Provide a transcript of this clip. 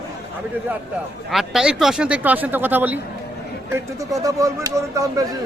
আমি কেজি 8টা। 8টা। একটু আসেন তো, একটু আসেন তো, কথা বলি। একটু তো কথা বলবো, গরুর দাম বেশি।